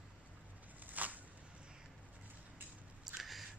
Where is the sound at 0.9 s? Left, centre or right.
Right.